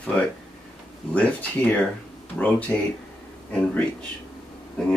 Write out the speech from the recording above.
Foot, lift here, rotate, and reach. Then